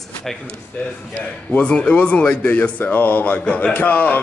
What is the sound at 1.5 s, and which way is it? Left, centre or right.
Speech, left.